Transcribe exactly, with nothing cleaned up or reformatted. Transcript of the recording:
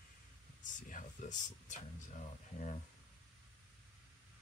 Let's see how this turns out here.